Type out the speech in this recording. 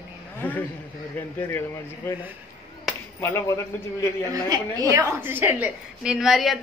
నేను. కనిపించదు కదా, మర్చిపోయినా. మళ్ళీ మొదటి నుంచి వీడియో తీయాలి. ఏం అవసరం లేదు, నేను మరి.